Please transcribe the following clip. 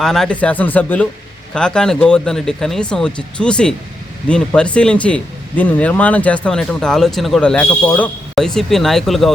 ఆనాటి శాసనసభ్యులు కాకాని గోవర్ధన్ రెడ్డి కనీసం వచ్చి చూసి దీన్ని పరిశీలించి దీన్ని నిర్మాణం చేస్తామనేటువంటి ఆలోచన కూడా లేకపోవడం, వైసీపీ నాయకులు.